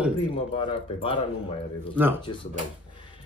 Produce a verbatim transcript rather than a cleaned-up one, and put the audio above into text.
Primăvara, pe vara nu mai are rost. No. Ce să dai?